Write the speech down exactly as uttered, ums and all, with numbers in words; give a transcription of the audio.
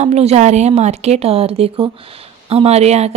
हम लोग जा रहे हैं मार्केट और देखो हमारे यहाँ का।